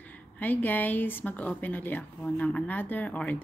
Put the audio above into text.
Hi guys! Mag-open uli ako ng another order.